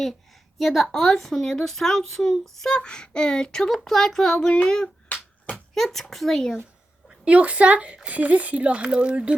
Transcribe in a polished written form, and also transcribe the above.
Ya da iPhone ya da Samsung'sa çabuk like ve aboneye tıklayın. Yoksa sizi silahla öldürürüm.